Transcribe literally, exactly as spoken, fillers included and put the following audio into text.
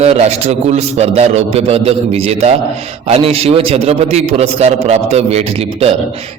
राष्ट्रकुल स्पर्धा रौप्य पदक विजेता आणि शिवछत्रपती पुरस्कार प्राप्त वेटलिफ्टर.